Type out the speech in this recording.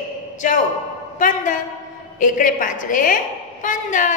14, 15. એકડે પાંચડે 15.